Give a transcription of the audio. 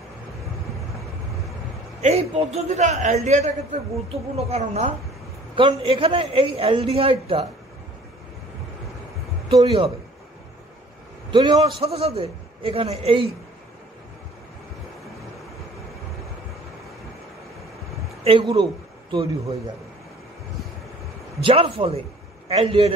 এই পদ্ধতিটা অ্যালডিহাইডের ক্ষেত্রে গুরুত্বপূর্ণ কারণ এখানে এই অ্যালডিহাইডটা তৈরি হবে, তৈরি হওয়ার সাথে সাথে এখানে এগুলো তৈরি হয়ে যাবে, যার ফলে অ্যালডিহাইড।